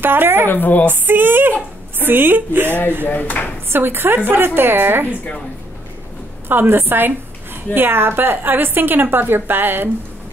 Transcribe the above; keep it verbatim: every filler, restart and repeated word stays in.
Better? Instead of wall. See? See? Yeah, yeah, yeah. So we could put it there. Going. On this side? Yeah. Yeah, but I was thinking above your bed.